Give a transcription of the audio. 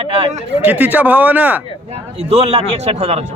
कितीच्या भावानं? 2,61,000.